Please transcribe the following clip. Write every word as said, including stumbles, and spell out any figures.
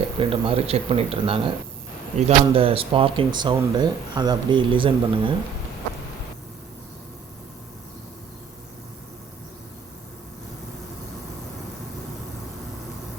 அப்படின்ற மாதிரி செக் பண்ணிகிட்டு இருந்தாங்க. இதான் அந்த ஸ்பார்க்கிங் சவுண்டு. அதை அப்படியே லிசன் பண்ணுங்கள்.